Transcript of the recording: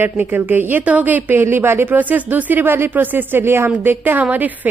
निकल गई। ये तो हो गई पहली वाली प्रोसेस। दूसरी वाली प्रोसेस चलिए हम देखते हैं हमारी।